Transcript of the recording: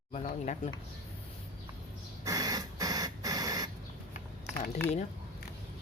มาลองอีกนัดหนึ่ง3 ทีนะ